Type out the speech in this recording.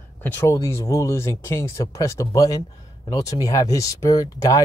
Control these rulers and kings to press the button and ultimately have his spirit guide.